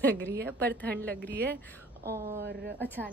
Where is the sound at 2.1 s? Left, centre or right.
Centre.